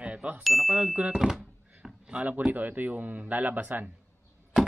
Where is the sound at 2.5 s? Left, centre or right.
Right.